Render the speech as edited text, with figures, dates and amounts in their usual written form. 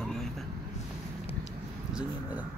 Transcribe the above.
Giữ em lại rồi.